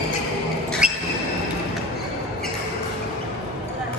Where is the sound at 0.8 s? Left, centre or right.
Centre.